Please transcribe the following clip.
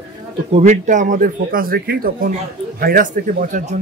তো কোভিডটা আমাদের ফোকাস রেখেই তখন ভাইরাস থেকে বাঁচার জন্য।